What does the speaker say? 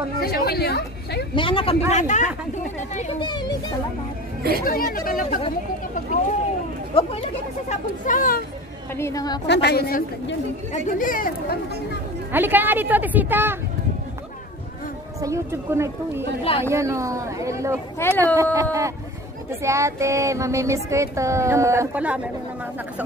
May anak kang binata. Dito yan, nakalapag. Umupo ka pag picture. Huwag mo ilagay kasi sa bulsa. Kanina nga ako. Saan tayo na yun? Duli. Halika nga dito, Ate Sita. Sa YouTube ko na ito eh. Ayan o. Hello. Hello. Ito si ate. Mamimiss ko ito. Yan, magkano pala? Meron naman.